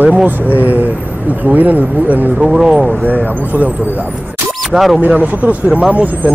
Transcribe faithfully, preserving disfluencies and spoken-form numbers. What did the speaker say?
Podemos eh, incluir en el, en el rubro de abuso de autoridad. Claro, mira, nosotros firmamos y tenemos.